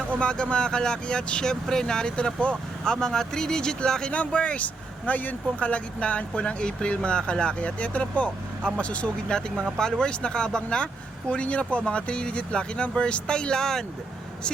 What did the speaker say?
Umaga, mga kalaki, at syempre narito na po ang mga 3-digit lucky numbers ngayon pong kalagitnaan po ng April, mga kalaki. At ito na po ang masusugid nating mga followers, nakaabang na. Kunin nyo na po ang mga 3-digit lucky numbers. Thailand.